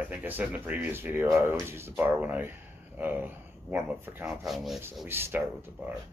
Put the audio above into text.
I think I said in the previous video, I always use the bar when I warm up for compound lifts. I always start with the bar.